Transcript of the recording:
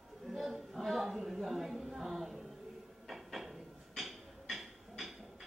हाँ।